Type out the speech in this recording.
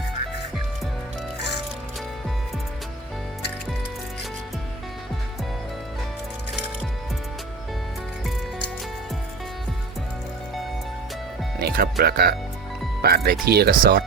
นี่ครับแล้วก็ ปาดได้ที่ก็ซอส